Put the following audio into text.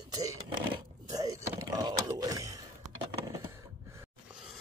Tight, tight all the way.